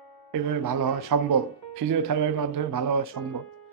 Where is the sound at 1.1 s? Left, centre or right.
Right.